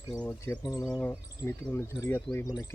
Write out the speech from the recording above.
તો જે પણ મિત્રોને જરૂરિયાત હોય મને.